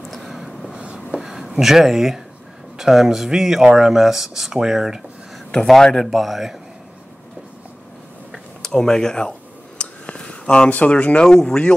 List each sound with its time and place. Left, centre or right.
0.1 s vehicle: centre
0.7 s writing: right
1.1 s a sound: centre
2.8 s speech: centre
5.7 s speech: centre
6.0 s speech: centre
8.6 s speech: centre
9.8 s a sound: centre
10.7 s speech: left
11.2 s speech: centre